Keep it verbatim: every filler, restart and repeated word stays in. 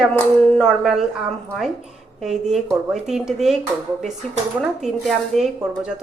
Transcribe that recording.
যেমন নর্মাল আম হয় এই দিয়েই করব, এই তিনটে দিয়েই করব, বেশি করব না, তিনটে আম দিয়েই করব। যত।